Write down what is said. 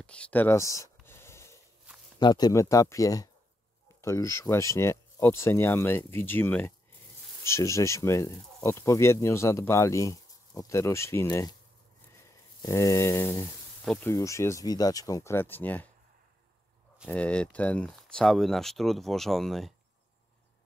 Teraz na tym etapie to już właśnie oceniamy, widzimy, czy żeśmy odpowiednio zadbali o te rośliny. Bo tu już jest widać konkretnie ten cały nasz trud włożony.